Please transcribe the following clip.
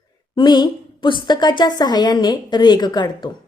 मी पुस्तकाच्या सहाय्याने रेघ काढतो.